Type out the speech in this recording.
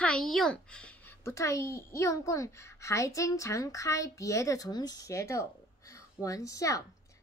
太用功，还经常开别的同学的玩笑。